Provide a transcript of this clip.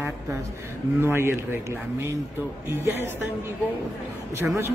Actas, no hay el reglamento y ya está en vigor. O sea, no es